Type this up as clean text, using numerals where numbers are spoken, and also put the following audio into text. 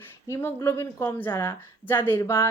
Haemoglobin কম যাদের বা।